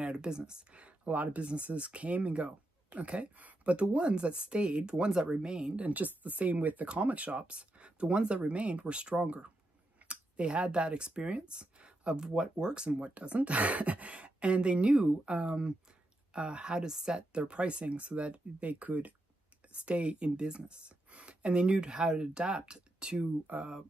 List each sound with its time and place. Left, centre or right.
0.0 s speech: right
1.1 s speech: right
1.4 s speech: right
5.8 s speech: right; by 17.4 s centre
17.4 s speech: right
19.7 s speech: right
23.4 s speech: right